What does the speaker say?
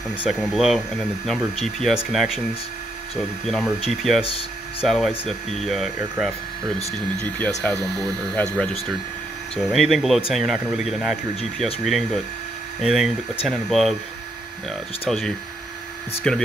On the second one below, and then the number of GPS connections. So the number of GPS satellites that the aircraft, or excuse me, the GPS has on board or has registered. So anything below 10, you're not going to really get an accurate GPS reading, but anything 10 and above just tells you it's going to be